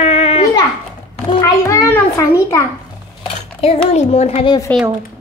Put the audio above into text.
Mira, hay una manzanita. Es un limón, sabe feo.